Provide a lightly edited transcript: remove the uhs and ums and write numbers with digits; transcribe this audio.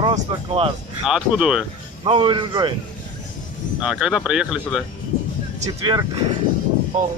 Просто класс. А откуда вы? Новый Уренгой. А когда приехали сюда? Четверг.